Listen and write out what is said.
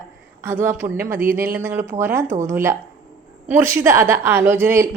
അതും ആ പുണ്യ മദീനയിൽ നിന്ന് നിങ്ങൾ പോരാൻ തോന്നൂല. മുർഷിദ അതാ ആലോചനയിൽ.